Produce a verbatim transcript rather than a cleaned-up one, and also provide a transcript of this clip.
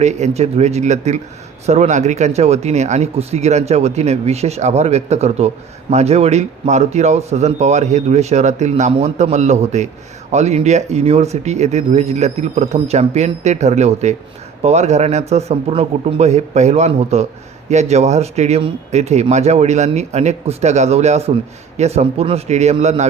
यांचे धुळे जिल्ह्यातील सर्व नागरिकांच्या वतीने आणि कुस्तीगिरांच्या वतीने विशेष आभार व्यक्त करतो. माझे वडील मारुतीराव सजन पवार हे धुळे शहरातील नामवंत मल्ल होते. All India university येथे धुळे जिल्ह्यातील प्रथम चॅम्पियन ते ठरले होते. पवार घराण्याचं संपूर्ण कुटुंब हे पहिलवान होतं. या जवाहर स्टेडियम येथे माझ्या वडिलांनी अनेक कुस्त्या गाजवल्या असून या संपूर्ण स्टेडियमला नाव.